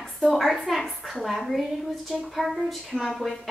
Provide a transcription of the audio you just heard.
So ArtSnacks collaborated with Jake Parker to come up with